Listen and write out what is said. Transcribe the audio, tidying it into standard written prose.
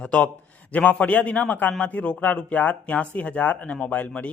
હતો, જેમાં ફરિયાદીના મકાનમાંથી રોકડા રૂપિયા 83,000 અને મોબાઈલ મળી.